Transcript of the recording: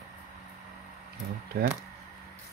Ya udah.